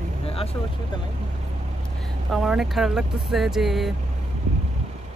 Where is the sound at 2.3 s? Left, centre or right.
Centre.